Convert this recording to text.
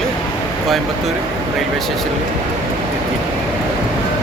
Coimbatore railway സ്റ്റേഷനിൽ എത്തിയിട്ടുണ്ട്.